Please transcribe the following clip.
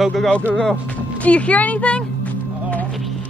Go, go, go, go, go. Do you hear anything?